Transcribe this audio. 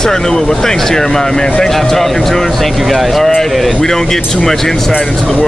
Certainly will. Well, thanks, Jeremiah, man. Thanks for talking to us. Thank you, guys. All right. We don't get too much insight into the world.